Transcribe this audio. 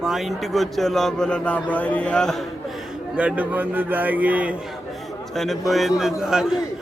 మా ఇంటికి వచ్చే లోపల నా భార్య గడ్డి మందు తాగి చనిపోయింది సార్.